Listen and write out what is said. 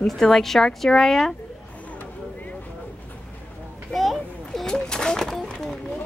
You still like sharks, Uriah?